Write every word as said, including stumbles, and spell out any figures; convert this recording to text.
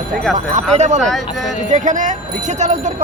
ঠিক আছে। আপনি এটা বলেন যে যেখানে রিক্সা চালকদের।